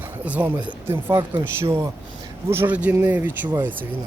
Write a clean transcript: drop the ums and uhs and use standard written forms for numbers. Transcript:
З вами тим фактом, що в Ужгороді не відчувається війна.